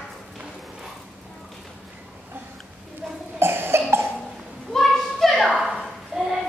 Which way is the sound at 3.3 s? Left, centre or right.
Right.